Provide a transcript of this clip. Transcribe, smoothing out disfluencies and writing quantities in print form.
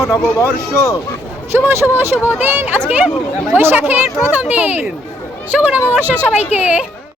নববর্ষ। শুভ শুভ শুভ দিন। আজকে বৈশাখের প্রথম দিন। শুভ নববর্ষ সবাইকে।